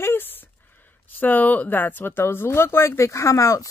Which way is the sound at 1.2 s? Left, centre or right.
Left.